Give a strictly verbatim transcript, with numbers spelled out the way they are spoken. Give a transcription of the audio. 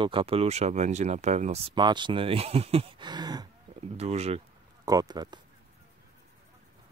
Kapelusza będzie na pewno smaczny i duży kotlet.